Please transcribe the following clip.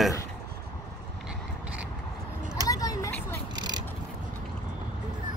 I like going this way.